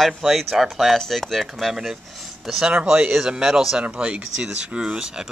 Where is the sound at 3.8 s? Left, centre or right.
Right.